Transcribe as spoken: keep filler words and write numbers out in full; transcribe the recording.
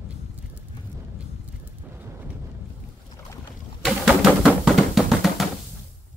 (no speech)